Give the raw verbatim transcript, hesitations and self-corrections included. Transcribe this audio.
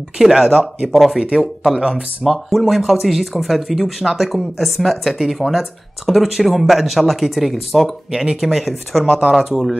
كالعادة يبروفيتيو طلعوهم في السماء. والمهم خوتي جيتكم في هذا الفيديو باش نعطيكم أسماء تاع تليفونات تقدروا تشريهم بعد ان شاء الله كي تريقل السوق، يعني كيما يفتحوا المطارات.